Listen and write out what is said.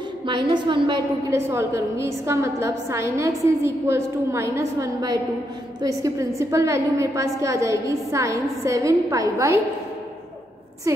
-1/2 के लिए सॉल्व करूँगी। इसका मतलब sine x is equals to -1/2, तो इसकी प्रिंसिपल वैल्यू मेरे पास क्या आ जाएगी, sine 7 pi by 6।